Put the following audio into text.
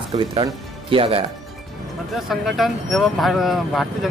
वितरण किया गया। प्रदेश संगठन एवं भारतीय।